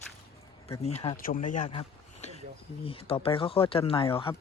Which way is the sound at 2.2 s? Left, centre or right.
Left.